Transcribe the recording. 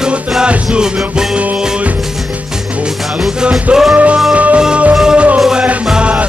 Traz o meu boi. O galo cantou, é.